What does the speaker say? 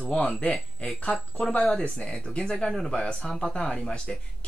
Won で、この場合はですね、現在完了の場合は3パターンありまして、